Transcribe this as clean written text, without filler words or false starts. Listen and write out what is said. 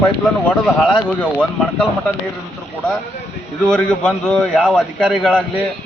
Pipeline ಒಡೆದು ಹಾಳಾಗಿ ಹೋಗ್ಯಾವ. ಒಂದು ಮೊಣಕಾಲು ಮಟ್ಟ ನೀರು ನಿಂತರೂ ಕೂಡ ಇದುವರೆಗೂ ಬಂದು ಯಾವ ಅಧಿಕಾರಿಗಳಾಗಲಿ.